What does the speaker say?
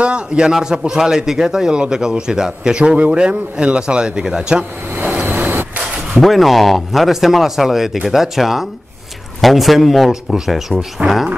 I anar-se a posar l'etiqueta i el lot de caducitat, que això ho veurem en la sala d'etiquetatge. Bueno, ara estem a la sala d'etiquetatge, on fem molts processos. Eh?